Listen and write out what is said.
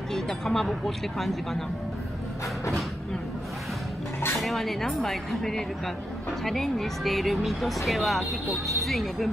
効いたかまぼこって感じかな。うん。これはね、何杯食べれるかチャレンジしている身としては結構きついね。